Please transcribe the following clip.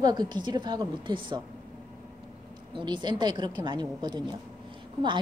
그 기질을 파악을 못했어. 우리 센터에 그렇게 많이 오거든요. 그럼.